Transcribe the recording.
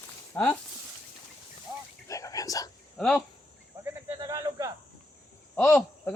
Ha? May kumpiyansa. Ano? Bakit nagtatagalog ka? Oh,